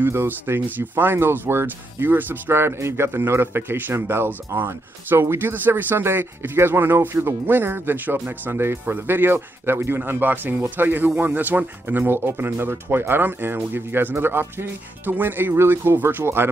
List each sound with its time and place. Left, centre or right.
0.1 s speech: right